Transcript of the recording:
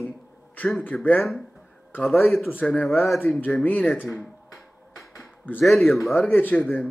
Çünkü ben kadaytu senevatin cemiletin, güzel yıllar geçirdim.